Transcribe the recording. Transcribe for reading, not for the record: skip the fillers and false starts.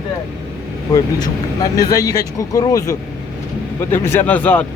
Ой, блін, щоб не заїхати в кукурузу. Подивлюся назад.